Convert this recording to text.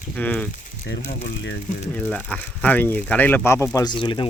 ம். தெர்மோகோல் இல்லையா அதுக்கு பேரு? இல்லை, அவங்க கடையில் பாப்பா பால்ஸ்னு சொல்லி தான்.